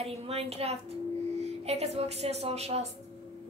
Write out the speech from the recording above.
یاری ماینکرافت ئێکس بۆکس 360.